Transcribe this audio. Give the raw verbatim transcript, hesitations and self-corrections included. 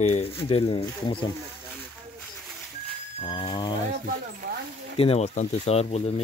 Del, ¿cómo se llama? Ah, sí. Tiene bastantes árboles.